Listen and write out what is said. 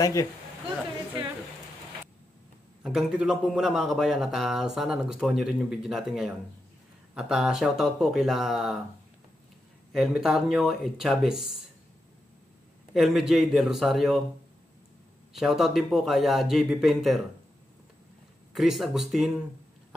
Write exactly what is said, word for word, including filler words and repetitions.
Thank you. Good to meet you. Hanggang dito lang po muna mga kabayan at uh, sana nagustuhan niyo rin yung video natin ngayon. At uh, shoutout po kila Elmitarnio E. Chavez, Elmi J. Del Rosario. Shoutout din po kay uh, J B Painter, Chris Agustin,